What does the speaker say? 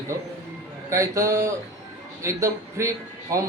का इथं एकदम फ्री फॉर्म.